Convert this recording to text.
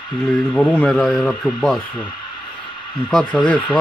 Il volume era più basso. Infatti adesso.